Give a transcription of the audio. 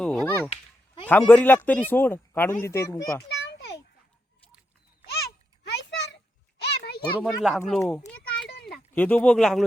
हो हो. थांब, घरी लाग तरी सोड, काढून देते तुमका. लावून ठेवायचा. ए, हैसर. ए भैया. बरोबर लागलो. मी काढून दाखव. हे तो बघ लागलो.